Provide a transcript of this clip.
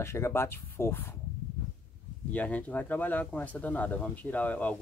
Chega, bate fofo. E a gente vai trabalhar com essa danada. Vamos tirar algum.